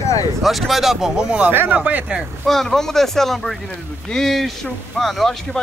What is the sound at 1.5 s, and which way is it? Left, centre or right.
Speech, right.